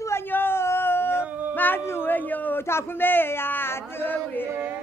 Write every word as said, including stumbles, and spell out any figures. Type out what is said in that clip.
Mazu wenyo takume ya.